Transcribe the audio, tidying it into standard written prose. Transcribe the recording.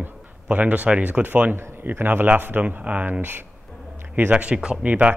But on the other side, he's good fun. You can have a laugh with him, and he's actually cut me back.